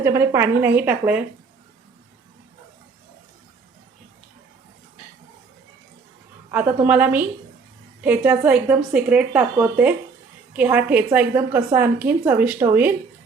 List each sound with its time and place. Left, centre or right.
0.0 s a woman's voice: centre
6.5 s a woman's voice: centre